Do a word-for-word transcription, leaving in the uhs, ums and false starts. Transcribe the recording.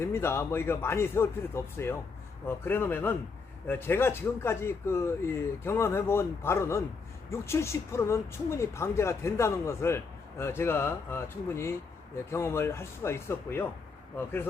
됩니다. 뭐 이거 많이 세울 필요도 없어요. 어, 그래 놓으면은 어, 제가 지금까지 그 이, 경험해 본 바로는 육십, 칠십 퍼센트는 충분히 방제가 된다는 것을 어, 제가 어, 충분히 예, 경험을 할 수가 있었고요. 어, 그래서.